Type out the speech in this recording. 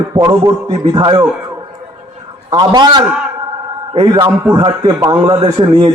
পরবর্তী বিধায়ক আবার এই রামপুরহাটকে বাংলাদেশে নিয়ে।